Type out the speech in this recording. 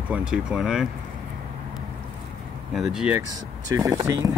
2.0. Now the GX215.